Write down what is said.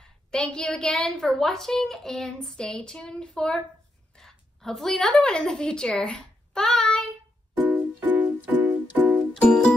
Thank you again for watching, and stay tuned for hopefully another one in the future. Bye!